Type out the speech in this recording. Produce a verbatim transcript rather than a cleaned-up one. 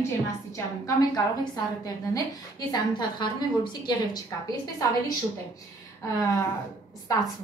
Ջերմաստիճանում, կամ էլ կարող եք սառը տեղ դնել, ես անընդհատ խառնում եմ, որպեսզի կեղև չկապի, այսպես ավելի շուտ է ստացվում։